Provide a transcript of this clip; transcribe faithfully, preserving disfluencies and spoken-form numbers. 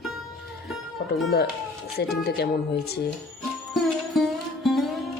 ফটোগুলো সেটিংটা কেমন হয়েছে।